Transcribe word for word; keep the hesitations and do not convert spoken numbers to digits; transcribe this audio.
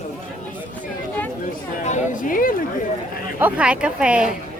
โอ้ขายกาแฟ